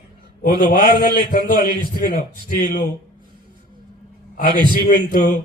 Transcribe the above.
ಒಂದು ವಾರದಲ್ಲಿ ತಂದು ಅಲ್ಲಿ ಇಳಿಸ್ತೀವಿ ನಾವು. ಸ್ಟೀಲು, ಹಾಗೆ ಸಿಮೆಂಟು.